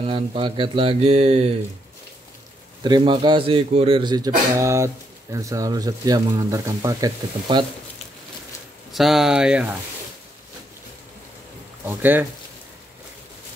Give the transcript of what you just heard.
Dengan paket lagi. Terima kasih kurir SiCepat yang selalu setia mengantarkan paket ke tempat saya. Oke.